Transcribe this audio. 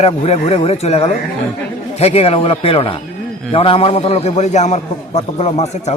ঘুরে ঘুরে ঘুরে চলে গেল, থেকে গেল, ওগুলো পেলো না। যেমন আমার মতন লোকে বলি যে আমার কতগুলো মাসে চাল।